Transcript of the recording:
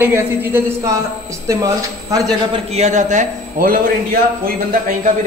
एक ऐसी चीज़ है जिसका इस्तेमाल हर जगह पर किया जाता है, ऑल ओवर इंडिया। कोई बंदा कहीं का भी।